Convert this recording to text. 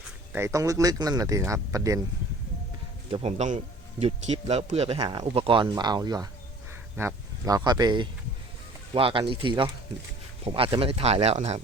แต่ต้องลึกๆนั่นน่ะสินะครับ ประเด็น เดี๋ยวผมต้องหยุดคลิปแล้วเพื่อไปหาอุปกรณ์มาเอาดีกว่า นะครับ เราค่อยไป ว่ากันอีกทีเนาะ ผมอาจจะไม่ได้ถ่ายแล้วนะครับ